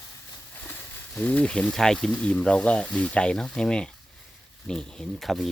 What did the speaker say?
เห็นชายกินอิ่มเราก็ดีใจเนาะแม่ๆ นี่เห็นคำ